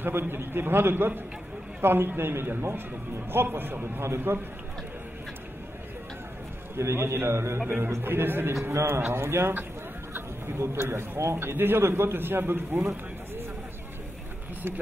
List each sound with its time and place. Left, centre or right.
0.0 s a man's voice: right
4.3 s a man's voice: right
6.8 s a man's voice: right
7.6 s a man's voice: right
11.3 s a man's voice: right